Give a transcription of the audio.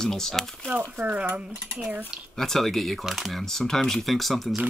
Stuff. I felt her hair. That's how they get you, Clark, man. Sometimes you think something's in